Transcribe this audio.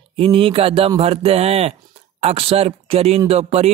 इन्हीं का दम भरते हैं अक्सर चरिंदो।